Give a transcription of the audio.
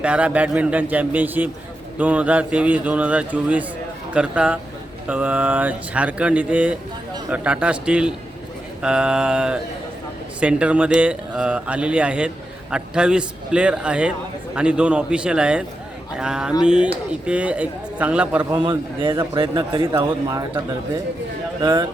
Para badminton championship 2023-2024 करता झारखंड इथे Tata steel सेंटरमध्ये आलेली आहेत. 28 प्लेयर आहेत आणि दोन ऑफिशियल आहेत. आम्ही इथे एक चांगला परफॉर्मन्स द्यायचा प्रयत्न करीत आहोत महाराष्ट्रातर्फे. तर.